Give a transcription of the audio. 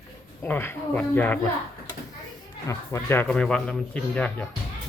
โอ้ยวัดยากว่ะ อ่ะวัดยากก็ไม่วัดแล้วมันจิ้มยากอยู่